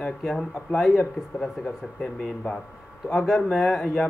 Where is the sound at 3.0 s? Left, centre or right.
Centre.